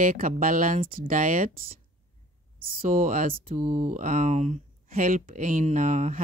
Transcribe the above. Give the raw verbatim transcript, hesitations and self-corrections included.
Take a balanced diet so as to um, help in uh,